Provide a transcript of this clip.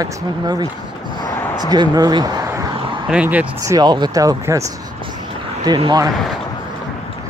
X-Men movie. It's a good movie. I didn't get to see all of it though because I didn't want to.